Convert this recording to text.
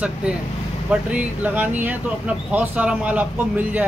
सकते हैं। पटरी लगानी है तो अपना बहुत सारा माल आपको मिल जाएगा।